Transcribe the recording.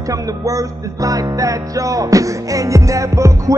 Come the worst, it's like that, y'all. And you never quit.